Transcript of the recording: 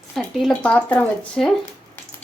சட்டியில் பாத்திரம் வச்சு.